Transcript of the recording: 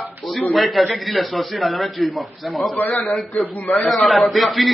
Si vous voyez quelqu'un qui dit les sorciers n'a jamais tué, il ment. C'est un menteur. Parce que la définition.